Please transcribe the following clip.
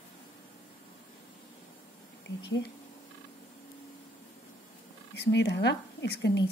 देखिए इसमें धागा इसके नीचे।